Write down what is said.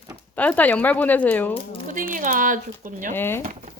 따뜻한 연말 보내세요. 푸딩이가 줬군요. 네.